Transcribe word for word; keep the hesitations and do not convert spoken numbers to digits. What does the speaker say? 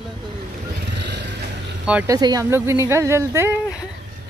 Auto से ही हम लोग भी निकल चलते।